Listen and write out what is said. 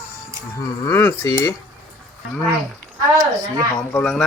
อื้อหือสี สีหอมกำลังน่า